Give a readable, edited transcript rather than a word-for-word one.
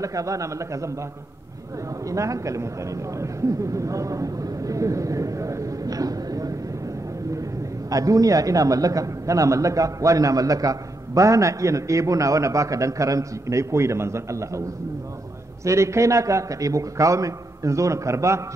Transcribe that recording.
Mallaka ba na mallaka zan baka. Ina hankalin mutane da a duniya ina mallaka, kana mallaka, wani na mallaka, ba na iya na ɗebo nawa na baka dan karamci ina yi koyi da manzon Allah a wuri. Sai dai kai naka ka ɗebo ka kawo min in zo na karɓa.